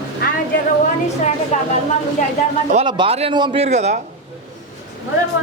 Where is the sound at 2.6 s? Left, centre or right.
Centre.